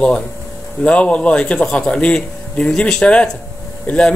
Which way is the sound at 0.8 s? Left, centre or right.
Centre.